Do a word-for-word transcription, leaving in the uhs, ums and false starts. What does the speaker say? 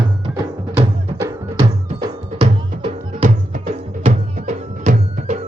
(no speech)